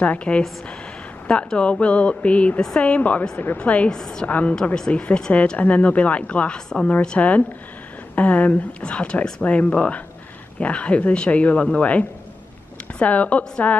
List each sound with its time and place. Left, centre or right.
0.0 s speech: left
3.9 s a woman's voice: centre
4.3 s speech: left
4.7 s a woman's voice: centre; by 8.9 s left
8.9 s speech: centre